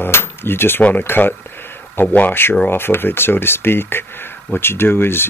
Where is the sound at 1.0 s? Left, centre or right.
Left.